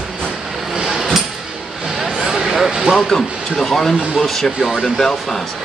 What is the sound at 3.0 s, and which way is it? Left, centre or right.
Speech, centre.